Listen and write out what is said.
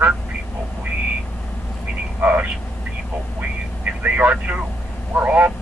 Hurt people. We, meaning us, people, we, and they are too. We're all